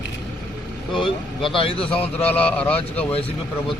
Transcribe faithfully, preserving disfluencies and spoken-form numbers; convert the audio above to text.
So గత ఐదు సంవత్సరాల అరాచక వైసీపీ ప్రభుత్వం.